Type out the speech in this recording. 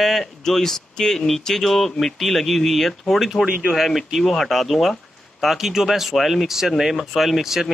जो इसके नीचे जो मिट्टी लगी हुई है, थोड़ी थोड़ी जो है मिट्टी वो हटा दूंगा, ताकि जो मैं सॉइल मिक्सचर, नए सॉइल मिक्सचर में।